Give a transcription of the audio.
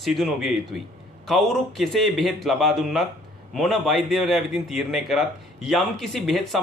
සිදු නොවිය යුතුයි. කවුරු කෙසේ බෙහෙත් ලබා දුන්නත්, මොන වෛද්‍යවරයා විසින් තීරණය කරත්, යම්කිසි බෙහෙත්.